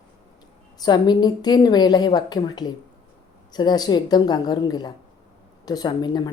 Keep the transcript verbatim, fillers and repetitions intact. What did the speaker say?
स्वामींनी तीन वेळेला हे वाक्य म्हटले. सदाशिव एकदम गांगरून गेला. तो स्वामींना म्हणाला.